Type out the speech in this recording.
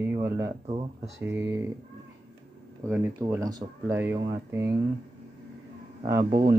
Wala to kasi pag ganito walang supply yung ating bone.